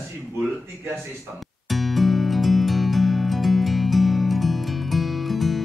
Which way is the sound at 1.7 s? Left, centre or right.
Centre.